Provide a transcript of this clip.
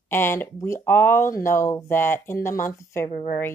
And we all know that in the month of February,